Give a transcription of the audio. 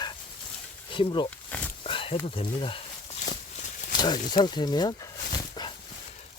힘으로 해도 됩니다. 자, 이 상태면.